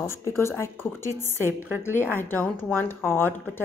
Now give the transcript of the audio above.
Because I cooked it separately. I don't want hard potato.